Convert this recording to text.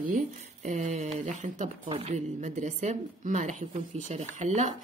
رح نطبقه بالمدرسة، ما رح يكون في شرح هلأ.